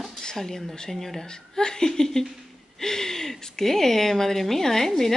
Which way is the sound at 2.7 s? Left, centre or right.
Centre.